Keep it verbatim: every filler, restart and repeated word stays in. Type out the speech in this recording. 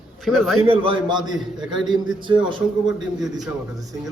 Female ভাই? Female ভাই, মাদি, একাই ডিম দিচ্ছে, অসংখ্যবার ডিম দিয়ে দিচ্ছে আমার কাছে, সিঙ্গেল।